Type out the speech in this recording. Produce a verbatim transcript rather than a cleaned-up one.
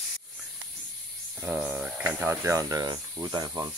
呃，看它这样的孵蛋方式。